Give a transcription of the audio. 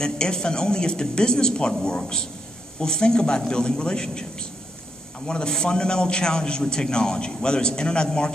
Then if and only if the business part works, we'll think about building relationships. And one of the fundamental challenges with technology, whether it's internet marketing,